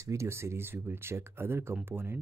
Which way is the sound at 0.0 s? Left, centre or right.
Right.